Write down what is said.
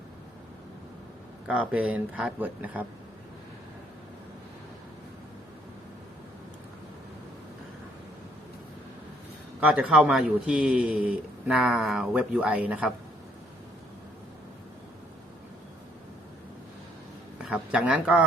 ก็เป็น password นะครับ ก็จะเข้ามาอยู่ที่หน้าเว็บ UI นะครับ จากนั้นก็